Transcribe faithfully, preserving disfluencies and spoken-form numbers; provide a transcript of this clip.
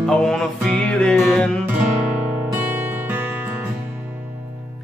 I want a feeling.